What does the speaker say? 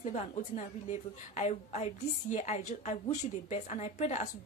Level and ordinary level. I this year I wish you the best, and I pray that as you